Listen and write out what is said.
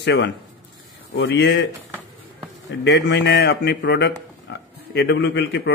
7। और ये 1.5 महीने अपनी प्रोडक्ट AWPL की।